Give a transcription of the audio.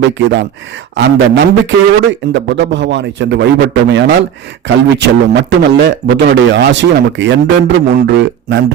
நம்பிக்கைதான். அந்த நம்பிக்கையோடு இந்த புத பகவானை சென்று வழிபட்டோமேயானால் கல்வி செல்வம் மட்டுமல்ல, புதனுடைய ஆசி நமக்கு என்றென்றும் ஒன்று. நன்றி.